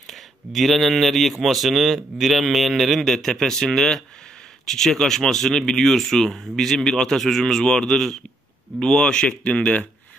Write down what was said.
Direnenleri yıkmasını, direnmeyenlerin de tepesinde çiçek açmasını biliyorsun. Bizim bir atasözümüz vardır dua şeklinde.